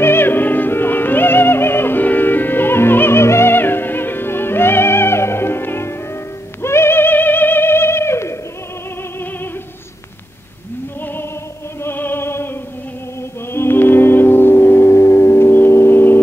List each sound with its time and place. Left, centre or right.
0.0 s music: left
11.8 s opera: left
13.5 s music: left